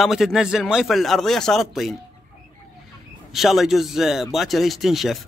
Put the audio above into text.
قامت تنزل مي فالارضيه صارت طين. ان شاء الله يجوز باكر هيك تنشف.